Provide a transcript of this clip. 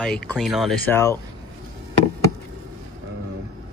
I clean all this out.